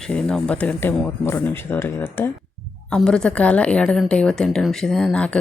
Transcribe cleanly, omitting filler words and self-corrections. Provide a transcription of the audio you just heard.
9 ಗಂಟೆ 33 ನಿಮಿಷದವರೆಗೆ ಇರುತ್ತೆ. ಅಮೃತ ಕಾಲ 2 ಗಂಟೆ 58 ನಿಮಿಷದಿಂದ 4.